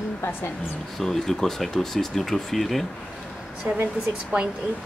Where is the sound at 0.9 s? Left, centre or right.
Centre.